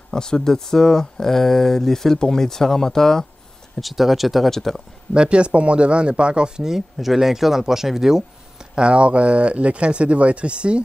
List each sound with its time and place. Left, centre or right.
0.1 s speech: centre
3.8 s speech: centre
5.1 s speech: right
8.7 s speech: right